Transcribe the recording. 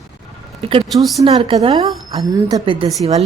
ఇక్కడ చూస్తున్నారు కదా, అంత పెద్ద శివలింగం.